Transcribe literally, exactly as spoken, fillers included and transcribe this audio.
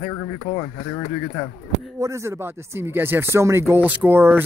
I think we're gonna be pulling. I think we're gonna do a good time. What is it about this team? You guys have so many goal scorers.